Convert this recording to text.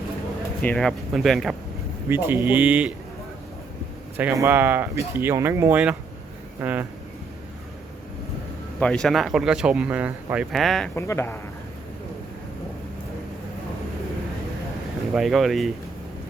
นี่นะครับเพื่อนๆครับ วิถี ใช้คำว่าวิถีของนักมวยเนาะ ต่อยชนะคนก็ชมต่อยแพ้คนก็ด่า อย่างไรก็ดี